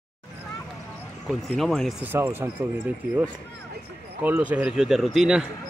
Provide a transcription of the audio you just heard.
Continuamos en este sábado santo 2022 con los ejercicios de rutina.